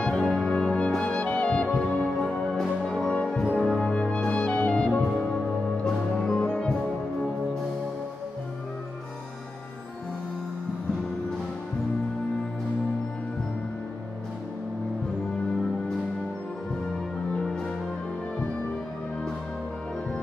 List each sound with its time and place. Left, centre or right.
0.0 s music: centre
3.9 s music: centre